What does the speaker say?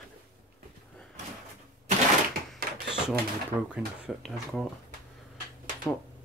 Saw my broken foot I've got. Not.